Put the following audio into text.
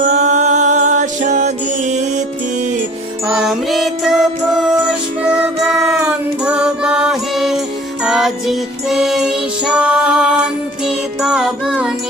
আশা গীতি অমৃত পুষ্প গন্ধ বহে আজি এই শান্তি পাবনে।